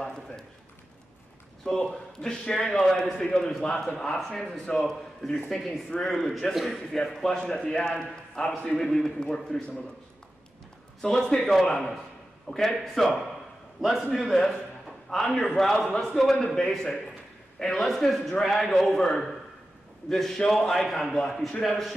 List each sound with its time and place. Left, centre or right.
1.9 s a man's voice: centre
2.9 s a man's voice: centre
3.2 s a man's voice: centre
3.9 s a man's voice: centre
6.5 s a man's voice: centre
7.5 s a man's voice: centre
8.7 s a man's voice: centre
11.0 s a man's voice: centre